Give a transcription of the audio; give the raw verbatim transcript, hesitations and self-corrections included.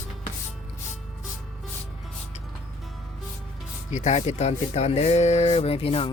อยู่ท้ายเป็นตอนเป็นตอนเด้อพ่อแม่พี่น้อง.